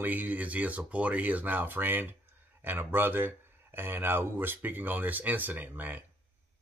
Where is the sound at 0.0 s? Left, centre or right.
Right.